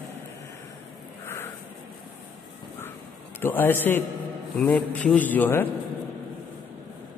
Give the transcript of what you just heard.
तो ऐसे में फ्यूज जो है।